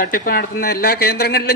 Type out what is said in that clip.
തട്ടിപ്പ് നടത്തുന്ന എല്ലാ കേന്ദ്രങ്ങളിലും.